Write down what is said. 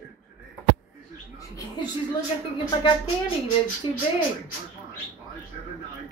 She's looking at you like I can't eat it. It's too big.